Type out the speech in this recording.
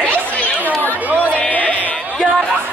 ジェシーの行列。